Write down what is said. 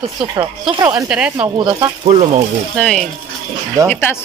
السفرة، سفره وانتريات موجودة صح؟ كله موجود. تمام. ده دي بتاع.